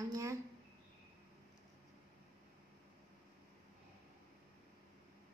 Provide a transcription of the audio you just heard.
Nha.